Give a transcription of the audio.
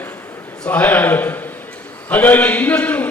ಸಹಾಯ ಆಗುತ್ತೆ. ಹಾಗಾಗಿ ಇನ್ನಷ್ಟು.